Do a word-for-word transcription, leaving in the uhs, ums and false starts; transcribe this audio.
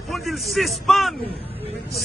Pou n di l sispann.